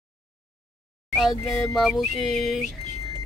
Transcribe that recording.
आज मेरे मामू की।